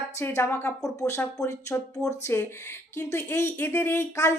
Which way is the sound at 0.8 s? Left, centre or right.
Left.